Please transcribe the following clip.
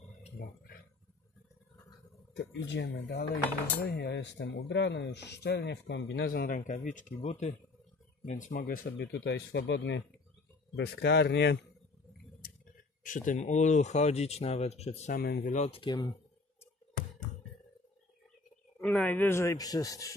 Dobra. To idziemy dalej wyżej. Ja jestem ubrany już szczelnie w kombinezon, rękawiczki, buty, więc mogę sobie tutaj swobodnie, bezkarnie przy tym ulu chodzić nawet przed samym wylotkiem. Najwyżej.